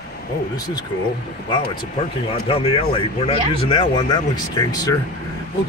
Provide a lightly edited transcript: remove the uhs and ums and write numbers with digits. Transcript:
Oh, this is cool. Wow, it's a parking lot down the alley. We're not using that one. That looks gangster. We'll